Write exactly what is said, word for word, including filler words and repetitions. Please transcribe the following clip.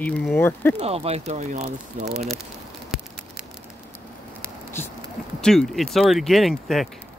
Even more? No, by throwing it on the snow and it's... Just, dude, it's already getting thick.